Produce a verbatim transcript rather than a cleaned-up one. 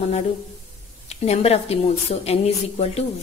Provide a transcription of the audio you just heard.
అన్నాడు? Number of the moles. So N is equal to.